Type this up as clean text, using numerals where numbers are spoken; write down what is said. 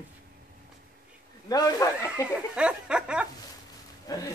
No, not.